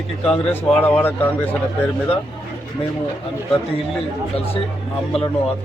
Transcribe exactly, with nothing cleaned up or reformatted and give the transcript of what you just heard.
కాంగ్రెస్ వాడ వాడ కాంగ్రెస్ అనే పేరు మీద మేము ప్రతి ఇల్లు కలిసి అమ్మలను.